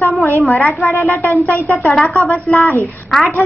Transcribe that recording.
पावसामुळे मराठवाड्याला टंचाईचा तडाखा बसला आहे. 8.